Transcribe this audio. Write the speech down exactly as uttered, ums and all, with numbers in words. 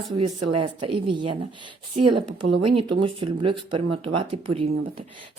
Свою Селеста і Вієна. Сіяла по половині, тому що люблю експериментувати і порівнювати.